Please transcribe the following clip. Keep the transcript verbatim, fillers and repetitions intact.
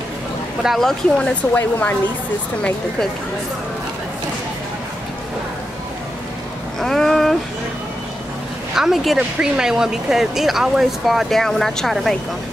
But I low-key wanted to wait with my nieces to make the cookies. Um, I'm gonna get a pre-made one because it always fall down when I try to make them.